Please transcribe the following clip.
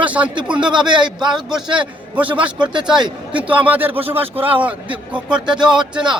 শান্তিপূর্ণভাবে এই ভারতবর্ষে বসবাস করতে চাই, কিন্তু আমাদের বসবাস করতে দেওয়া হচ্ছে না।